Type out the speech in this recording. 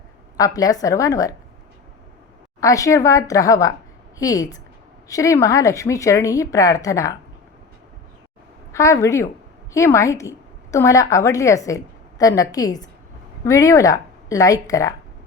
आपल्या सर्वांवर आशीर्वाद राहावा हीच श्री महालक्ष्मी चरणी प्रार्थना. हा व्हिडिओ, ही माहिती तुम्हाला आवडली असेल तर नक्कीच व्हिडिओला लाईक करा.